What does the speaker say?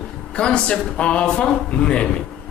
Concept of naming.